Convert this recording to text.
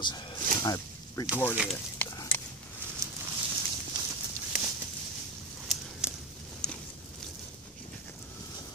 I recorded it.